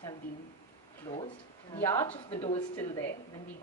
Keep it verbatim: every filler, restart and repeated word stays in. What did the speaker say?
Have been closed. The arch of the door is still there. When we